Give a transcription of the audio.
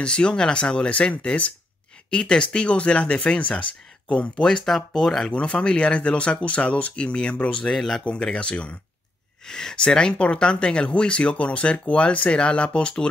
A las adolescentes y testigos de las defensas, compuesta por algunos familiares de los acusados y miembros de la congregación. Será importante en el juicio conocer cuál será la postura.